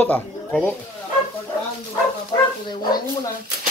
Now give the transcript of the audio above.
¿Cómo? La voy cortando poco a poco, de una en una.